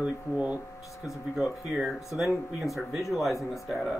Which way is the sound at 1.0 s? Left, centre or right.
Centre.